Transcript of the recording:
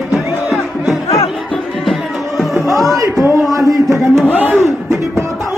పోవాలి జగను, దిగిపోతా.